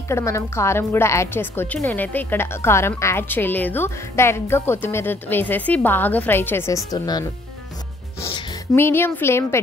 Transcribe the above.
ఇక్కడ మనం కారం కూడా యాడ్ చేసుకోవచ్చు. నేనైతే ఇక్కడ కారం యాడ్ చేయలేదు, డైరెక్ట్గా కొత్తిమీర వేసేసి బాగా ఫ్రై చేసేస్తున్నాను. Medium flame.